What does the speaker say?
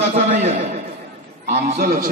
नाही आहे. आमचं लक्ष.